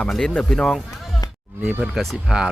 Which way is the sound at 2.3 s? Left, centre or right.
Centre.